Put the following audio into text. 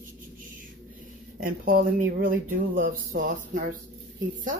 And Paul and me really do love sauce on our pizza.